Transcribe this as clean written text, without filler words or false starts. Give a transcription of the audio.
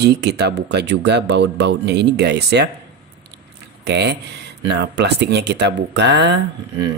Kita buka juga baut-bautnya ini guys ya. Oke, nah plastiknya kita buka.